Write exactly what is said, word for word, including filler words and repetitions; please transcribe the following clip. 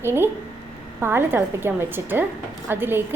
ഇനി പാല് തിളപ്പിക്കാൻ വെച്ചിട്ട് അതിലേക്ക്.